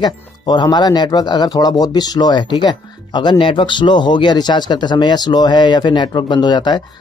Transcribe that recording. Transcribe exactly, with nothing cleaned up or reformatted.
है। और हमारा नेटवर्क अगर थोड़ा बहुत भी स्लो है, ठीक है, अगर नेटवर्क स्लो हो गया रिचार्ज करते समय या स्लो है या फिर नेटवर्क बंद हो जाता है।